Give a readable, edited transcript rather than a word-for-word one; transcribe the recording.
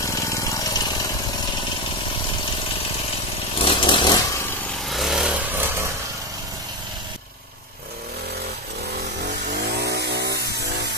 (no speech)